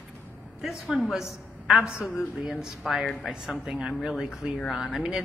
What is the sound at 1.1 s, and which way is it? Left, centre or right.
A woman's voice, centre.